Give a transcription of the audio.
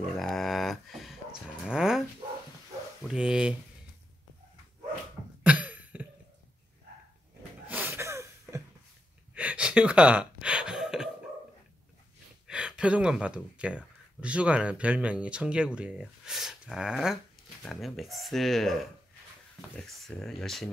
자, 우리 슈가 표정만 봐도 웃겨요. 우리 슈가는 별명이 청개구리예요. 자, 그 다음에 맥스 열심히.